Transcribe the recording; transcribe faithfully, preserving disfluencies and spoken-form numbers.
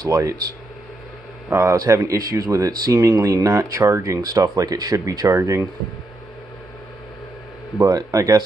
Lights. Uh, I was having issues with it seemingly not charging stuff like it should be charging. But I guess